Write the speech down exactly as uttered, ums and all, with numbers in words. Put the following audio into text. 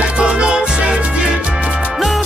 Conoces bien. No.